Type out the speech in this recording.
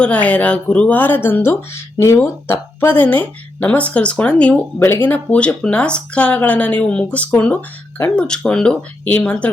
ರಾಯರ ಗುರುವಾರದಂದು ನೀವು ತಪ್ಪದೇನೆ ನಮಸ್ಕರಿಸ್ಕೊಂಡು, ನೀವು ಬೆಳಗಿನ ಪೂಜೆ ಪುನಸ್ಕಾರಗಳನ್ನು ನೀವು ಮುಗಿಸ್ಕೊಂಡು ಕಣ್ಮುಚ್ಕೊಂಡು ಈ ಮಂತ್ರ.